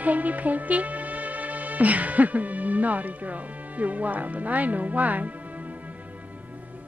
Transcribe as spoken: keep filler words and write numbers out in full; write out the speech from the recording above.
Hanky panky? Naughty girl. You're wild, and I know why.